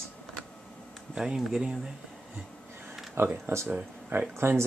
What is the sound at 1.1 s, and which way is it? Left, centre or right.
Speech, centre.